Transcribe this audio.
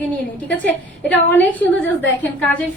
নিয়ে নিই, ঠিক আছে? এটা অনেক সুন্দর, জাস্ট দেখেন কাজের।